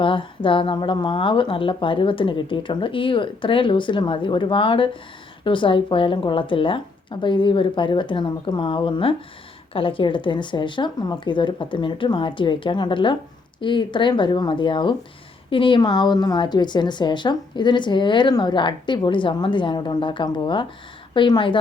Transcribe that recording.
ഇതാ നമ്മുടെ മാവ് നല്ല പരുവത്തിന് കിട്ടിയിട്ടുണ്ട്. ഈ ഇത്രയും ലൂസിൽ മതി, ഒരുപാട് ലൂസായി പോയാലും കൊള്ളത്തില്ല. അപ്പോൾ ഇത് ഈ ഒരു പരുവത്തിന് നമുക്ക് മാവൊന്ന് കലക്കിയെടുത്തതിന് ശേഷം നമുക്കിതൊരു 10 മിനിറ്റ് മാറ്റി വയ്ക്കാം. കണ്ടല്ലോ, ഈ ഇത്രയും പരുവം മതിയാവും. ഇനി ഈ മാവൊന്ന് മാറ്റി വെച്ചതിന് ശേഷം ഇതിന് ചേരുന്ന ഒരു അടിപൊളി ചമ്മന്തി ഞാനിവിടെ ഉണ്ടാക്കാൻ പോവുക. അപ്പോൾ ഈ മൈദ